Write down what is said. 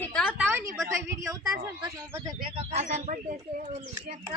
આવતા હોય ને ઈ બધા વિડીયો ઉતારશે ને પછી હું બધા ભેગા કરી. બર્થડે છે ઓલી.